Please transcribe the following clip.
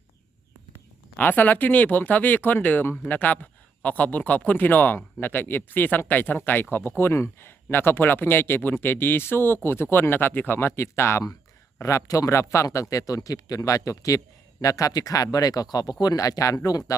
สำหรับที่นี่ผมทวีคนเดิมนะครับขอขอบบุญขอบคุณพี่น้องนะครับ FC ทั้งไกลทั้งไกลขอบพระคุณนะครับผู้หลักผู้ใหญ่ใจบุญใจดีสู้กูทุกคนนะครับที่เขามาติดตาม รับชมรับฟังตั้งแต่ต้นคลิปจนว่าจบคลิปนะครับที่ขาดบ่ได้ก็ขอบพระคุณอาจารย์ลุงตะ